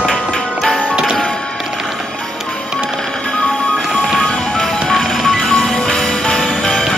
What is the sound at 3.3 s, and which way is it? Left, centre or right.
Music, left.